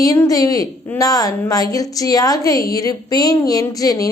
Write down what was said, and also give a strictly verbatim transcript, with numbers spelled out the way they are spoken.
தீர்ந்து நான் மகிழ்ச்சியாக இருப்பேன் என்று.